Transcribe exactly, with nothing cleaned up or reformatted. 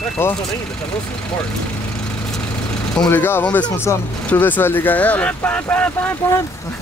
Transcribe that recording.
Ó. Ainda? Tá não se importa. Vamos ligar? Vamos ver se funciona. Deixa eu ver se vai ligar ela.